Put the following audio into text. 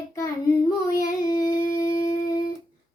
കൺമുയൽ.